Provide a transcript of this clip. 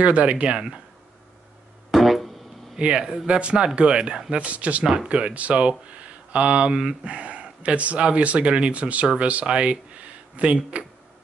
Hear that again. Yeah, that's not good. That's just not good. So, it's obviously going to need some service. I think.